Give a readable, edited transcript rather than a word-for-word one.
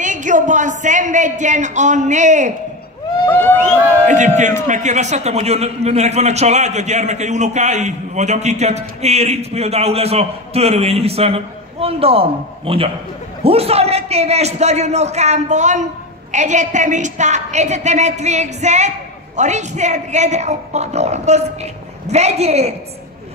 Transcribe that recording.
Még jobban szenvedjen a nép! Egyébként megkérdezhetem, hogy önnek van a családja, gyermekei, unokái, vagy akiket érint például ez a törvény, hiszen... Mondom. Mondja. 25 éves nagyunokám van, egyetemista, egyetemet végzett, a Richter Gedeonban dolgozik, vegyész.